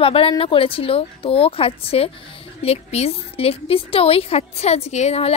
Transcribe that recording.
বাবা রান্না করেছিল, তো ও খাচ্ছে লেগ পিস। লেগ পিসটা ওই খাচ্ছে আজকে, নাহলে।